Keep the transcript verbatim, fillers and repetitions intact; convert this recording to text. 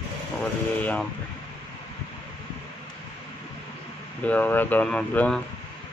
और ये यहाँ पे ये हो गए दोनों लिंक।